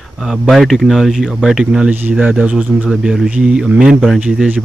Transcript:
Biotechnology او biotechnology دا زموږ د بیولوژي main branch دی چې.